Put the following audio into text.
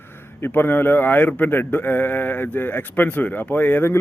ഈ പറഞ്ഞ പോലെ 1000 റുപ്യന്റെ എക്സ്പെൻസ് വരും. അപ്പോൾ ഏതെങ്കിലും